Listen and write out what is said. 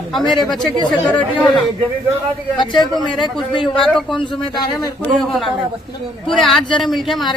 और मेरे बच्चे की सिक्योरिटी होना, बच्चे को मेरे कुछ भी हुआ तो कौन जिम्मेदार है, मेरे को ये होना। मेरे पूरे 8 जने मिलके मारे।